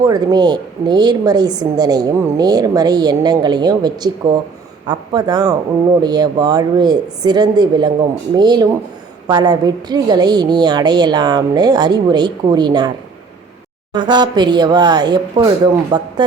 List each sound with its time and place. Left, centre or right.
0.0 s speech: centre
13.9 s speech: centre